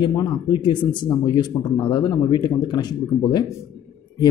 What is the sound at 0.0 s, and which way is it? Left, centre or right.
Speech, centre.